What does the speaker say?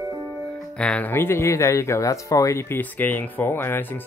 And immediately there you go, that's 480p scaling full, and as you can